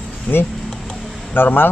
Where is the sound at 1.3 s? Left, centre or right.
Left.